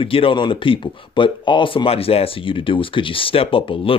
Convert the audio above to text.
To get on the people. But all somebody's asking you to do is, could you step up a little?